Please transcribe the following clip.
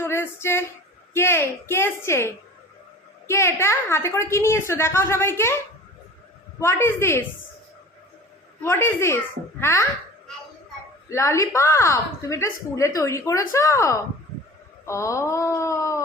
চলে এসছে। কে কে এসছে? কে এটা? হাতে করে কি নিয়ে এসছো? দেখাও সবাইকে। What is this? What is this? হ্যাঁ, ললিপপ। তুমি এটা স্কুলে তৈরি করেছো? ও।